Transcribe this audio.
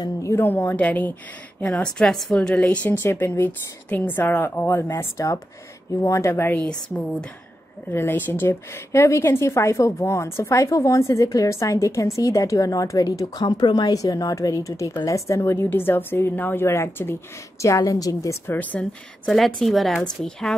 You don't want any, stressful relationship in which things are all messed up. You want a very smooth relationship. Here we can see Five of Wands. So Five of Wands is a clear sign. They can see that you are not ready to compromise. You are not ready to take less than what you deserve. So now you are actually challenging this person. So let's see what else we have.